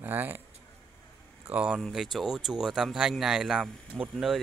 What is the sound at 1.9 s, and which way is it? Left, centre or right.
Speech, centre.